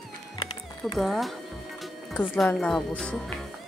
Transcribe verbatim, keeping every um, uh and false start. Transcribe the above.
Bu da kızlar lavabosu.